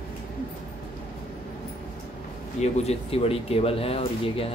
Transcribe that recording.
ये कुछ इतनी बड़ी केबल है। और ये क्या है?